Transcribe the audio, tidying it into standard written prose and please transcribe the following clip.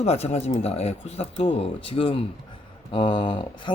마찬가지입니다. 예, 코스닥도 지금